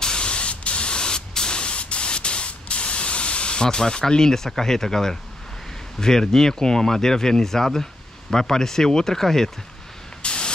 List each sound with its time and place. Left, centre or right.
0.0 s spray: left
3.6 s speech: centre
10.2 s spray: left